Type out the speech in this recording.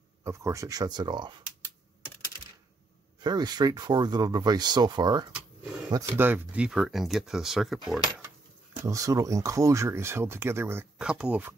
Of course, it shuts it off. Fairly straightforward little device so far. Let's dive deeper and get to the circuit board. So this little enclosure is held together with a couple of